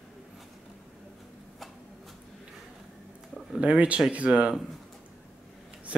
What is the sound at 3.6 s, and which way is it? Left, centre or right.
Speech, right.